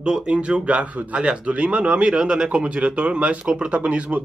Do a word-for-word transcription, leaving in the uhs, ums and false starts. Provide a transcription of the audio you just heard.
Do Andrew Garfield. Aliás, do Lin-Manuel Miranda, né, como diretor, mas com protagonismo.